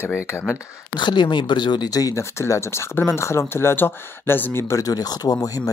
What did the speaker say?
تاعي كامل، نخليهم يبردوا لي جيدا في الثلاجة. بصح قبل ما ندخلهم الثلاجة لازم يبردوا لي، خطوة مهمة.